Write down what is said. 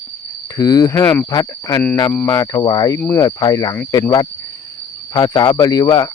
ถือห้ามภัตอันนำมาถวายเมื่อภายหลังเป็นวัตร ภาษาบาลีว่า